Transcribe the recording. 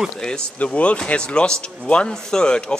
Truth is, the world has lost one third of.